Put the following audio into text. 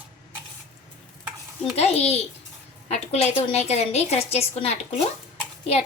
ఇంకా ఈ అటుకులు అయితే ఉన్నాయి కదండి, క్రష్ చేసుకున్న అటుకులు. ఈ